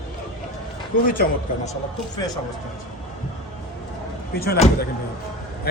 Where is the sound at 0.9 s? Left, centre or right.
Left.